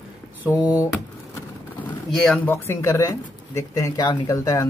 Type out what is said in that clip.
सो ये अनबॉक्सिंग कर रहे हैं, देखते हैं क्या निकलता है।